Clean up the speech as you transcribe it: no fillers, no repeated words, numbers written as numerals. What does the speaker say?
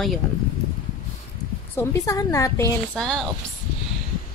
Ngayon. So, umpisahan natin sa, oops.